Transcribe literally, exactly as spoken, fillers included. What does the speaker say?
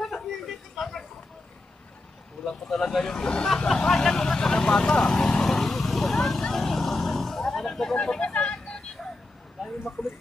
Kulang pa talaga yung mga bata. Dahil makulit.